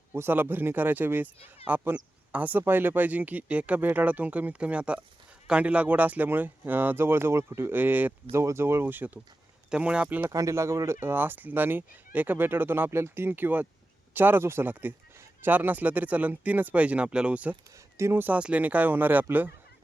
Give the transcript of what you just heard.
ऊसाला भरणी करायच्या वेळेस आपण असं पाहिलं पाहिजे की एका बेटाडातून कमीत कमी, आता कांडी लागवड असल्यामुळे जवळजवळ फुट जवळजवळ ऊस येतो, त्यामुळे आपल्याला कांडी लागवड असताना एका बेटाडातून आपल्याला 3 किंवा 4च ऊसं लागते. 4 नसला तरी चालेल, 3च पाहिजे ना आपल्याला ऊसं. 3 ऊसं असल्याने काय होणार आहे आपलं?